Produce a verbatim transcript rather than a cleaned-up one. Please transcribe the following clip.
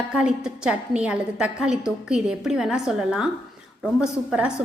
தக்காளி சட்னி அல்லது தக்காளி தொக்கு, இது எப்படி வேணால் சொல்லலாம். ரொம்ப சூப்பராக.